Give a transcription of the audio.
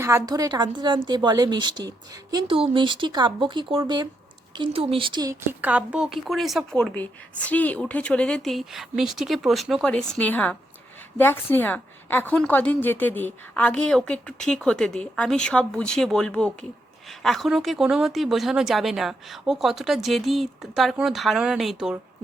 হাত ধরে টানতে টানতে বলে মিষ্টি। কিন্তু মিষ্টি কাব্য কি করবে? কিন্তু মিষ্টি কি কাব্য কি করে এসব করবে? শ্রী উঠে চলে যেতেই মিষ্টিকে প্রশ্ন করে স্নেহা। দেখ স্নেহা, এখন কদিন যেতে দে, আগে ওকে একটু ঠিক হতে দে, আমি সব বুঝিয়ে বলবো ওকে। এখন ওকে কোনো মতেই বোঝানো যাবে না, ও কতটা জেদি তার কোনো ধারণা নেই তোর।